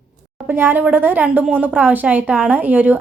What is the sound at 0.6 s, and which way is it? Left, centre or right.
A woman's voice, right.